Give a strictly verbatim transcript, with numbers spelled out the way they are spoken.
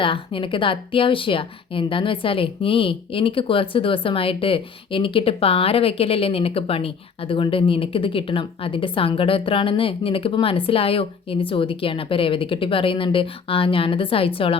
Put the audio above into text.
നിനക്കിത് അത്യാവശ്യമാണ്. എന്താന്ന് വെച്ചാലേ നീ എനിക്ക് കുറച്ച് ദിവസമായിട്ട് എനിക്കിട്ട് പാര വെക്കലല്ലേ നിനക്ക് പണി. അതുകൊണ്ട് നിനക്കിത് കിട്ടണം. അതിന്റെ സങ്കടം എത്രയാണെന്ന് നിനക്കിപ്പോൾ മനസ്സിലായോ എന്ന് ചോദിക്കുകയാണ്. അപ്പോൾ രേവതിക്കുട്ടി പറയുന്നുണ്ട്, ആ ഞാനത് സഹിച്ചോളാം.